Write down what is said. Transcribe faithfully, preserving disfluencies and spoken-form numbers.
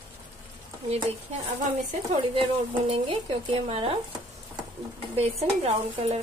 ये देखिए, अब हम इसे थोड़ी देर और भूनेंगे क्योंकि हमारा बेसन ब्राउन कलर।